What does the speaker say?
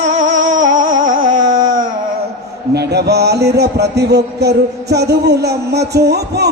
నడవాలిర ప్రతి ఒక్కరు చదువులమ్మ చూపు.